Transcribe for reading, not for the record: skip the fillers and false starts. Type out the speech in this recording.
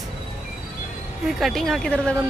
ಇದು ಕಟಿಂಗ್ ಹಾಕಿದ್ರದಾಗ ಒಂದು.